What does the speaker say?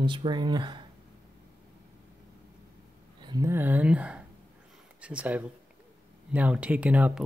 Spring. And then, since I've now taken up a